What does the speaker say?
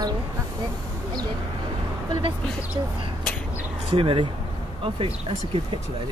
That's it. Ended. Full of Esky pictures. Too many. I think that's a good picture though.